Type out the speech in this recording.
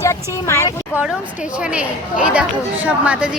যাচ্ছি মায়াপুর। গরম স্টেশনে। এই দেখো সব মাতাজি।